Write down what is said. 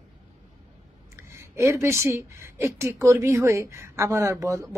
এর বেশি একটি কর্মী হয়ে আমার আর